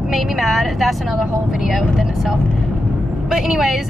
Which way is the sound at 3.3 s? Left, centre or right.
Centre.